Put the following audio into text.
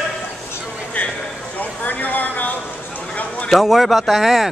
Okay, don't burn your arm out. Only got one. Don't worry about the hand.